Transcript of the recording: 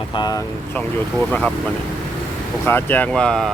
ทางช่อง YouTube นะครับวันนี้ ลูกค้าแจ้งว่า